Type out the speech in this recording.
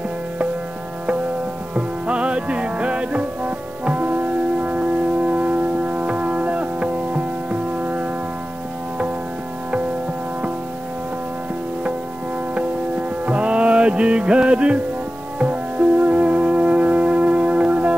आज घर। आज घर।